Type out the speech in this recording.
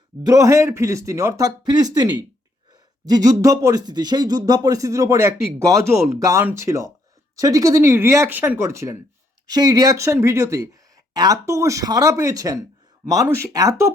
দ্রোহের ফিলিস্তিনি, অর্থাৎ ফিলিস্তিনি যে যুদ্ধ পরিস্থিতি, সেই যুদ্ধ পরিস্থিতির ওপরে একটি গজল গান ছিল, সেটিকে তিনি রিয়াকশান করেছিলেন। সেই রিয়াকশান ভিডিওতে এত সাড়া পেয়েছেন, মানুষ এত।